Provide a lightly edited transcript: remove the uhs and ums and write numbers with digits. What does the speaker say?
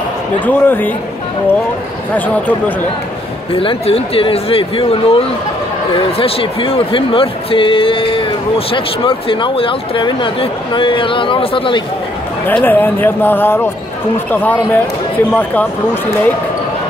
Við klúðruðum því og þess vegna töpuðum við þessum leik. Þið lendið undir, eins og segi, 4-0, þessi 4-5 mörk og 6 mörk, þið náið aldrei að vinna þetta upp eða nánast allan leikinn. Nei, en hérna það er oft kúnst að fara með 5 marka plús í leik.